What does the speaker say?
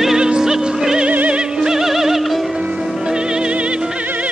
Trinken.